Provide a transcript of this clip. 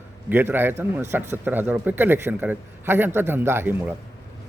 घेत राहायचं आणि 60-70 हजार रुपये कलेक्शन करायचं. हा ह्यांचा धंदा आहे मुळात.